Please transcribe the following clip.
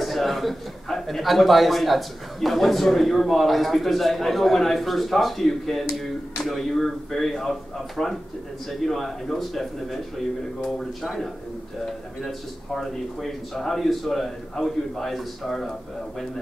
An unbiased answer. You know, what sort of your model is, because I know when I first talked to you, Ken, you were very out upfront and said, you know, I know, Stefan, eventually you're going to go over to China, and I mean, that's just part of the equation. So how do you how would you advise a startup when